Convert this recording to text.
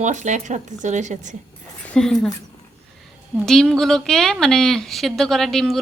মশলা একসাথে চলে এসেছে। ডিমগুলোকে মানে সেদ্ধ করা ডিমগুলো।